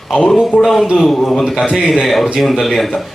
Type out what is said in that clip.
ಅವ್ರಿಗೂ ಕೂಡ ಒಂದು ಒಂದು ಕಥೆ ಇದೆ ಅವ್ರ ಜೀವನದಲ್ಲಿ ಅಂತ.